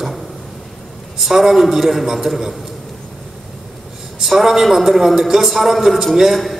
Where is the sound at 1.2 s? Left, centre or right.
Centre.